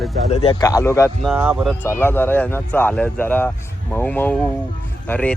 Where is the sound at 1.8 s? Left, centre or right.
Centre.